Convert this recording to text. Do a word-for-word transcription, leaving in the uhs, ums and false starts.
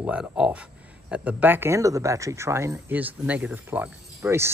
That off. At the back end of the battery train is the negative plug. Very